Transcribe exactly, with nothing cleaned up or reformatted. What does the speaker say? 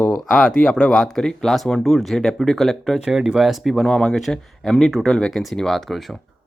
આ હતી આપણે વાત કરી class one two જે ડેપ્યુટી કલેક્ટર છે, ડીવાયએસપી બનવા માંગે છે, એમની ટોટલ વેકેન્સીની વાત કરું છું.